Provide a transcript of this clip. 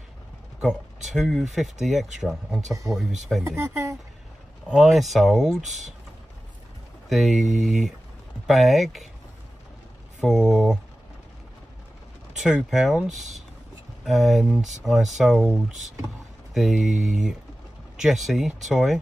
Got 2.50 extra on top of what he was spending. I sold the bag for £2 and I sold the Jessie toy.